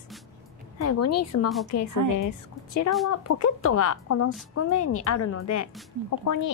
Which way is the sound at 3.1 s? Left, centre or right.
Left.